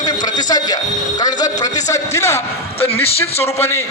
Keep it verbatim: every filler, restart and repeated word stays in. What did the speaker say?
तुम्ही प्रतिसाद द्या, कारण जर प्रतिसाद दिला तर निश्चित स्वरूपाने.